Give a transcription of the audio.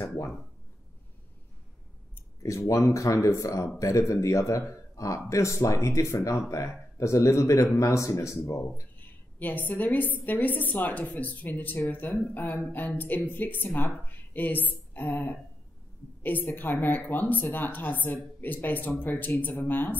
One? Is one kind of better than the other? They're slightly different, aren't they? There's a little bit of mousiness involved. Yes, so there is a slight difference between the two of them, and infliximab is the chimeric one, so that is based on proteins of a mouse.